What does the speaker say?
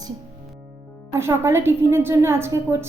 আর সকালে টিফিনের জন্য আজকে করছি।